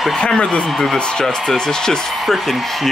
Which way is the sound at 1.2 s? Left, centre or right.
Centre.